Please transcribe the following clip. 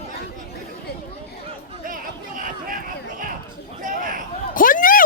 건율.